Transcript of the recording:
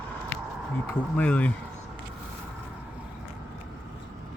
มีผุไหมเอ่ย